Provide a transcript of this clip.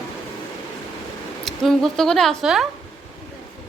তুমি মুখস্থ করে আসো, হ্যাঁ?